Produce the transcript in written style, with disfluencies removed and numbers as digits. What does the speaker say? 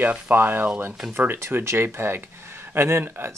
file and convert it to a JPEG. And then